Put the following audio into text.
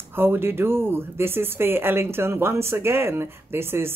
How do you do? This is Faye Ellington once again. This is